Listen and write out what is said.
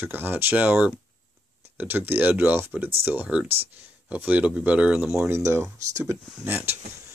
Took a hot shower. It took the edge off, but it still hurts. Hopefully it'll be better in the morning, though. Stupid gnat.